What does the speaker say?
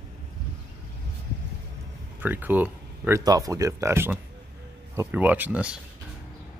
Pretty cool. Very thoughtful gift, Ashlyn. Hope you're watching this.